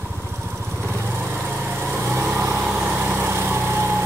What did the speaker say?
(no speech)